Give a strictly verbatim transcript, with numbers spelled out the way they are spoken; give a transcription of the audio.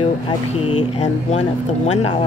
I P and one of the one dollar.